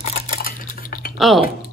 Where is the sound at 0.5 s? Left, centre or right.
Left.